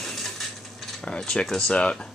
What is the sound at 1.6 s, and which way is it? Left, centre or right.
Speech, left.